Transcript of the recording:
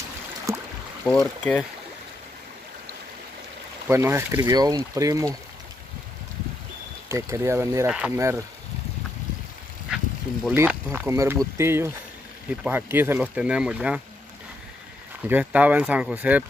Porque pues nos escribió un primo que quería venir a comer chimbolitos, a comer butillos, y pues aquí se los tenemos ya. Yo estaba en San José.